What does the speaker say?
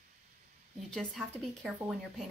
You just have to be careful when you're painting.